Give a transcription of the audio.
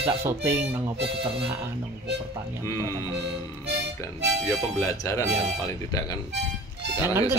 Tak syuting nang apa peternakan, nang apa pertanian. Dan ya pembelajaran kan paling tidak kan sekarang Jangan ya.